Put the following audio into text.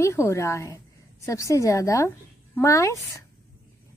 हो रहा है। सबसे ज्यादा माइस।